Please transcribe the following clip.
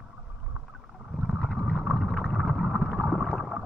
(no speech)